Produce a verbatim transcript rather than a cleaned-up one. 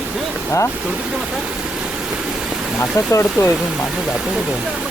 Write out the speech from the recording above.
हा, मासा चढतोय पण मासा जातो कुठे?